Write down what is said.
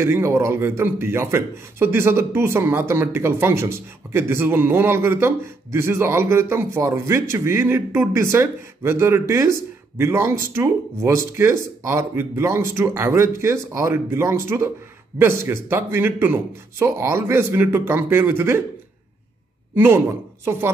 Our algorithm T of n. So these are the two some mathematical functions. Okay, this is one known algorithm. This is the algorithm for which we need to decide whether it is belongs to worst case or it belongs to average case or it belongs to the best case. That we need to know. So always we need to compare with the known one. So for